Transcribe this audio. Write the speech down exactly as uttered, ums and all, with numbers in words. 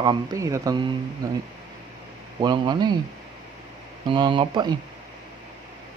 Kampi, latang na, walang ano eh. Nangangapa eh.